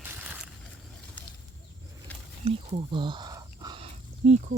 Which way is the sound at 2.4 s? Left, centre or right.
Right.